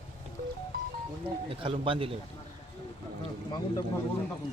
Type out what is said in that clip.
हे खालून बांधलेलं आहे.